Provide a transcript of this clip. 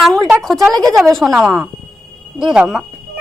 আঙুলটা খোঁচা লেগে যাবে সোনা মা, দিয়ে দাও মা।